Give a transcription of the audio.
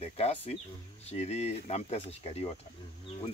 Ekasi, shili na mapesa shikaliyo ta.